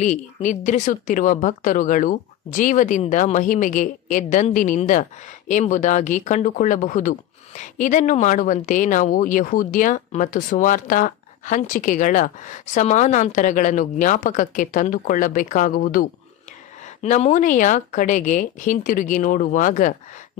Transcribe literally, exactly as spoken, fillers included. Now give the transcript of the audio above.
ನಿದ್ರಿಸುತ್ತಿರುವ ಭಕ್ತರುಗಳು ಜೀವದಿಂದ ಮಹಿಮೆಗೆ ಎದ್ದಂದಿನಿಂದ ಎಂಬುದಾಗಿ ಕಂಡುಕೊಳ್ಳಬಹುದು. ಇದನ್ನು ಮಾಡುವಂತೆ ನಾವು ಯಹೂದ್ಯ ಮತ್ತು ಸುವಾರ್ತಾ ಹಂಚಿಕೆಗಳ ಸಮಾನಾಂತರಗಳನ್ನು ಜ್ಞಾಪಕಕ್ಕೆ ತಂದುಕೊಳ್ಳಬೇಕಾಗುವುದು. ನಮೂನೆಯ ಕಡೆಗೆ ಹಿಂತಿರುಗಿ ನೋಡುವಾಗ.